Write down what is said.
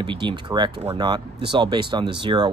Be deemed correct or not. This is all based on the 0